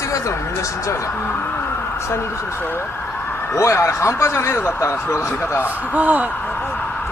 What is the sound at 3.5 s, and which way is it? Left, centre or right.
Speech, left.